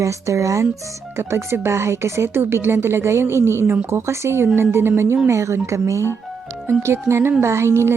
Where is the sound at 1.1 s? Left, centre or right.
Right.